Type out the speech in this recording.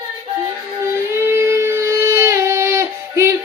Il